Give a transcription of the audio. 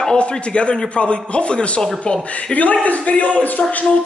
All three together and you're probably hopefully gonna solve your problem. If you like this video instructional